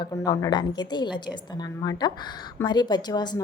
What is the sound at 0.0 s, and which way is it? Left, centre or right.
A woman's voice, centre.